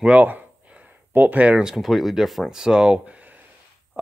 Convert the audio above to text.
Well, bolt pattern is completely different. So